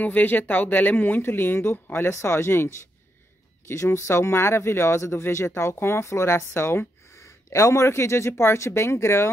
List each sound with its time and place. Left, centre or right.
0.0 s speech: left
7.2 s speech: left